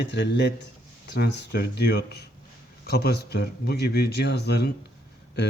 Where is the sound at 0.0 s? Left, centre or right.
Left.